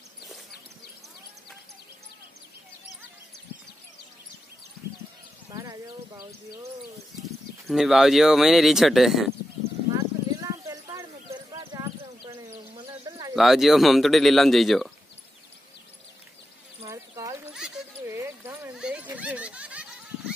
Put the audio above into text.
बाहर आ जाओ बाबूजी हो। नहीं बाबूजी हो, मैंने री छोटे। बाबूजी हो, मम थोड़ी लीलाम जईजो। मारे तो काल जोशी कट गयो एकदम देख।